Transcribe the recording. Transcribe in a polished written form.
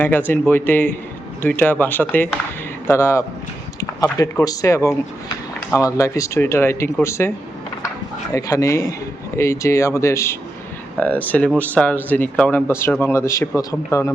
Magazine বইতে দুইটা ভাষাতে তারা আপডেট করছে এবং আমার লাইফ স্টোরিটা রাইটিং করছে। এখানে এই যে আমাদের সেলিমুর স্যার, যিনি ক্রাউন অ্যাম্বাসেডর, বাংলাদেশের প্রথম ক্রাউন।